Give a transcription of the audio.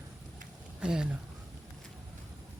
Ayan o.